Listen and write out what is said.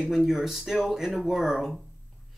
When you're still in the world.